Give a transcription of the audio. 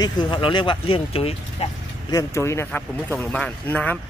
นี่คือเราเรียกว่าเลี่ยงจุ้ย เลี่ยงจุ้ยนะครับคุณผู้ชมทางบ้านน้ำ